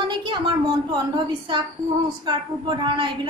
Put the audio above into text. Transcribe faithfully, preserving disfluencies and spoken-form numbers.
মানে কি, আমাৰ মনটো অন্ধবিশ্বাস, কুসংস্কাৰ, পূৰ্বধাৰণা এইবিলাক।